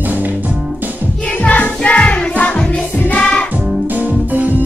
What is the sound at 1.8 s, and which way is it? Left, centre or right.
Music, left.